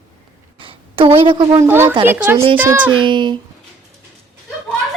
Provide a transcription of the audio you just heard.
তো ওই দেখো বন্ধুরা, তারা চলে এসেছে।